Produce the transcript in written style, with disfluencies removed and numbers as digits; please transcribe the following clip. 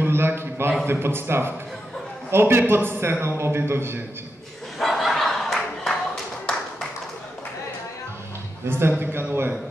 Burlak i Martę Podstawkę. Obie pod sceną, obie do wzięcia. Następny Gunway.